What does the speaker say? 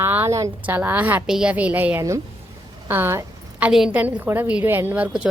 చాలా అంటే చాలా హ్యాపీగా ఫీల్ అయ్యాను. అదేంటనేది కూడా వీడియో ఎండ్ వరకు.